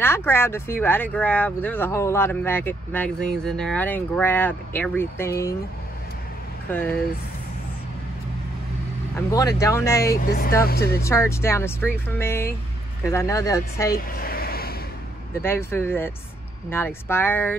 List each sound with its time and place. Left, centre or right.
0.0 s speech: centre
6.7 s speech: centre
9.3 s speech: centre
10.0 s speech: left
11.0 s speech: centre
13.9 s a sound: left
15.4 s speech: centre